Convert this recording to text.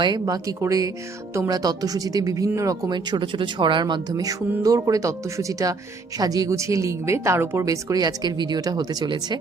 বা কি করে তোমরা তত্ত্বসূচিতে বিভিন্ন রকমের ছোট ছোট ছড়ার মাধ্যমে সুন্দর করে তত্ত্বসূচিটা সাজিয়ে গুছিয়ে লিখবে, তার উপর বেস করেই আজকের ভিডিওটা হতে চলেছে।